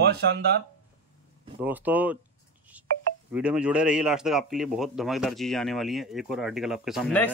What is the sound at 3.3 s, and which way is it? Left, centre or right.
A man's voice, centre.